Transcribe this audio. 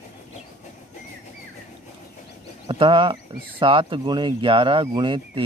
अतः 7 गुणे 11 गुणे